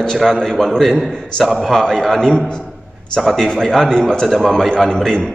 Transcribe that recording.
Najran ay 8 rin, sa Abha ay 6, sa Qatif ay 6 at sa Dammam ay 6 rin.